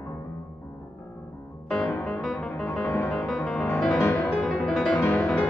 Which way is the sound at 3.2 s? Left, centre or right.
Centre.